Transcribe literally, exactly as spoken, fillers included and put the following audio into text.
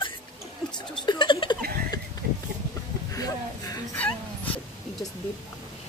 It's too strong. Yeah, it's too strong. You just dip.